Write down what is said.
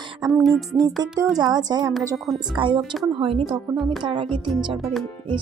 আমি নিচ দিক দিয়েও যাওয়া যায়। আমরা যখন স্কাইওয়াক যখন হয়নি তখনও আমি তার আগে 3-4 বার।